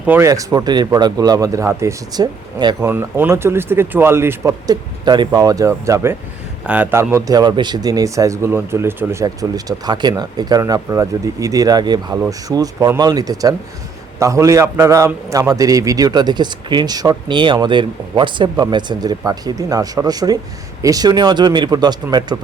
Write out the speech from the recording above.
পরে এক্সপোর্টের এই প্রোডাক্টগুলো আমাদের হাতে এসেছে। এখন 39 থেকে 44 প্রত্যেকটারই পাওয়া যাবে। তার মধ্যে আবার বেশি দিন এই সাইজগুলো 39, 40, 41টা থাকে না। এই কারণে আপনারা যদি ঈদের আগে ভালো শুজ ফর্মাল নিতে চান, তাহলে আপনারা আমাদের এই ভিডিওটা দেখে স্ক্রিনশট নিয়ে আমাদের হোয়াটসঅ্যাপ বা মেসেঞ্জারে পাঠিয়ে দিন। আর সরাসরি এসেও নেওয়া যাবে মিরপুর 10 নম্বর মেট্রো।